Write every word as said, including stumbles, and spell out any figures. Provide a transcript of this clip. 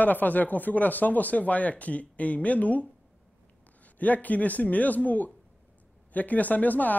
Para fazer a configuração, você vai aqui em menu e aqui nesse mesmo e aqui nessa mesma